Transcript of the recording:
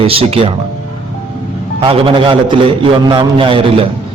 പ്രവേശിക്കുകയാണ്. ആഗമനകാലത്തിലെ ഈ ഒന്നാം ഞായറില്.